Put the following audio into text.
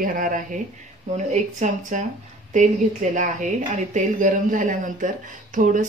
घेणार आहे, म्हणून 1 चमचा तेल घेतलेला आहे आणि तेल गरम झाल्यानंतर थोडं.